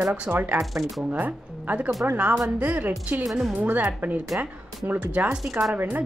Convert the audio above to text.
அளவுக்கு salt add பண்ணிக்கோங்க. அதுக்கப்புறம் நான் வந்து ரெட் சில்லி வந்து 3 தான் ஆட் பண்ணியிருக்கேன். உங்களுக்கு ஜாஸ்தி காரம் வேணும்னா.